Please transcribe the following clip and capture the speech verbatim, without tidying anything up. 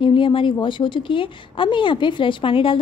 इमली हमारी वॉश हो चुकी है। अब मैं यहाँ पे फ्रेश पानी डाल।